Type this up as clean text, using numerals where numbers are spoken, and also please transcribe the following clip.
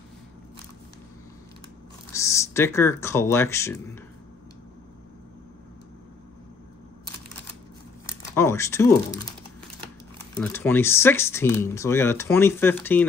Sticker collection. Oh, there's two of them. And a 2016. So we got a 2015